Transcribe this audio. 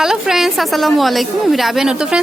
Hello friends, আসসালামু আলাইকুম। আমি রাবেয়া। তো ফ্রেন্ডস,